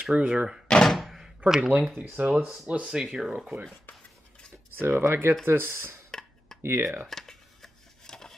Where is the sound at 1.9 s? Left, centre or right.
Right.